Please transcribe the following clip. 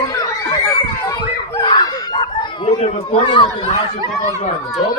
Буде виконувати наші побажання. Добре?